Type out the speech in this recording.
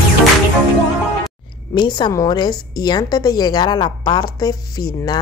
Mis amores, y antes de llegar a la parte final.